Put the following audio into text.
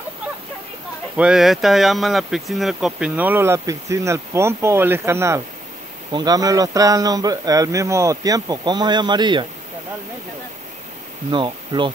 Pues esta se llama la piscina del Copinolo, la piscina del Pompo o el Canal. Pongámosle los tres al nombre al mismo tiempo. ¿Cómo se llamaría? Canal Negro. No, los